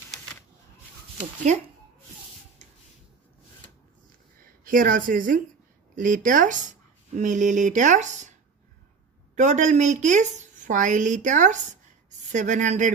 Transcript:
Okay. Here also using liters, milliliters. Total milk is 5 liters, 700.